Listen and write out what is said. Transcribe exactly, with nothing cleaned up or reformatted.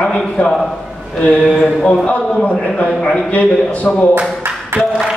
Macalinka oon aada ugu mahadcelinayo, Macalin Geele, isagoo.